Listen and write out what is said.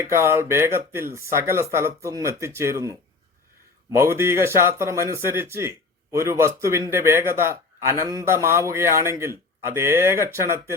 വേഗത്തിൽ സകല സ്ഥലത്തും എത്തിച്ചേരുന്നു. ഭൗതികശാസ്ത്രമനുസരിച്ച് ഒരു വസ്തുവിന്റെ വേഗത അനന്തമാവുകയാണെങ്കിൽ അത് ഏകക്ഷണത്തിൽ